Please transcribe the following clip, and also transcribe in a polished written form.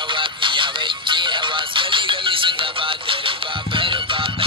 गली गली जिंदाबाद।